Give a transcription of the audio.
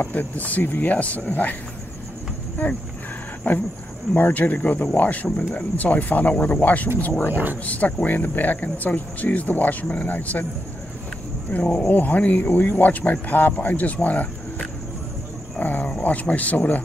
At the CVS, and Marge had to go to the washroom, and so I found out where the washrooms were. They were stuck away in the back, and so she used the washroom, and I said, you know, oh, honey, will you watch my pop? I just want to watch my soda.